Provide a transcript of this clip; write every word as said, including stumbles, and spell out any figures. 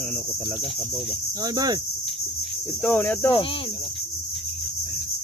Ano ko talaga, sabaw ba? Ay, bay. Ito, nito.